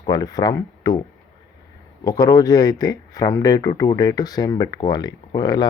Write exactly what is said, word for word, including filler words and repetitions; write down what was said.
From to. ఒకరోజే అయితే from date to date same పెట్టుకోవాలి. ఒకవేళ.